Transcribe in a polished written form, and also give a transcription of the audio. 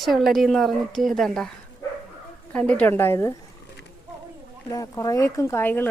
വെള്ളരി എന്ന് പറഞ്ഞിട്ട് ഇതണ്ട കണ്ടിട്ടുണ്ടോ? ഇത് ഇവിടെ കുറേക്കും കായ്കൾ.